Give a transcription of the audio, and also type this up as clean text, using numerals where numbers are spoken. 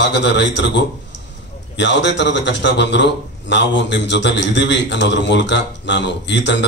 ಭಾಗದ ರೈತರಿಗೂ ಯಾವುದೇ ತರದ ಕಷ್ಟ ಬಂದರೂ ನಾವು ನಿಮ್ ಜೊತೆಲಿ ಇದೀವಿ ಅನ್ನೋದ್ರ ಮೂಲಕ ನಾನು ಈ ತಂಡ.